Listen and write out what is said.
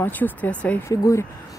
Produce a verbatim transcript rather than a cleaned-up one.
Самочувствие, о своей фигуре.